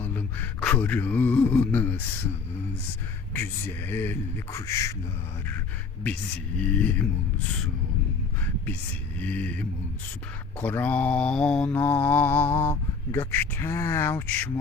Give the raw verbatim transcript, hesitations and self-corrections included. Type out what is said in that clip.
Koronasız güzel kuşlar bizim olsun, bizim olsun. Korona gökte uçma.